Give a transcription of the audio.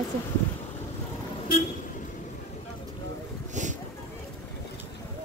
Ase.